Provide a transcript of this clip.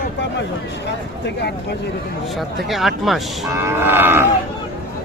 7 থেকে 8 মাস এরকম। 7 থেকে 8 মাস।